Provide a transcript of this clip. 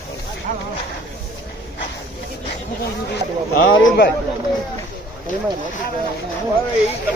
હા અરવિંદભાઈ.